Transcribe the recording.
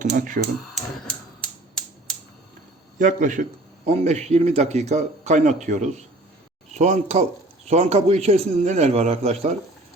Açıyorum. Yaklaşık 15-20 dakika kaynatıyoruz. Soğan kabuğu içerisinde neler var arkadaşlar?